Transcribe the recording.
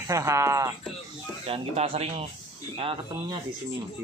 Dan kita sering ketemunya di sini, di